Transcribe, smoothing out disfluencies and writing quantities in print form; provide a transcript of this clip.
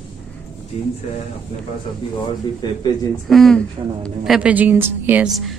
Jeans है अपने पास अभी और भी पेपे जीन्स का कलेक्शन आने वाला। पेपे जीन्स, यस।